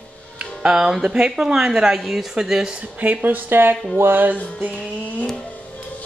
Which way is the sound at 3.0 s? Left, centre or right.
Right.